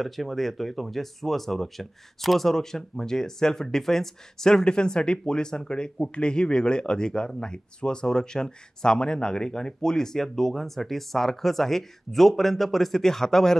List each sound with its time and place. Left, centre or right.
0.0 s speech: centre
4.6 s speech: left